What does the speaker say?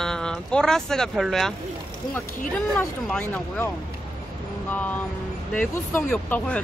Porras가 별로야? 뭔가 기름 맛이 좀 많이 나고요. 뭔가 내구성이 없다고 해야.